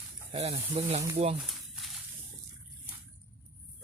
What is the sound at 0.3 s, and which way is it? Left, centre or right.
Speech, right.